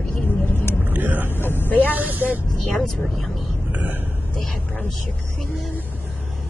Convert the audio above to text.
Eating it again. Yeah. But yeah, it was good. The yams were yummy. They had brown sugar in them.